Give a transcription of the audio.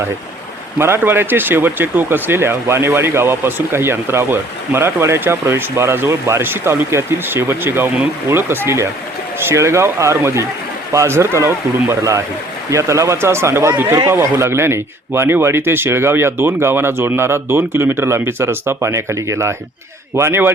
आहे. मराठवाड्याचे शेवटचे टोक असलेल्या वानेवाडी गावापासून काही अंतरावर मराठवाड्याच्या प्रवेशद्वाराजवळ बार्शी तालुक्यातील शेवटचे गाव म्हणून ओळख असलेल्या शेळगाव आरमधील पाझर तलाव तुडुंब भरला आहे. या तलावाचा सांडवा दुतर्फा वाहू लागल्याने वानेवाडी ते शेळगाव या दोन गावांना जोडणारा 2 किलोमीटर लांबीचा रस्ता पाण्याखाली गेला आहे. वानेवाडी.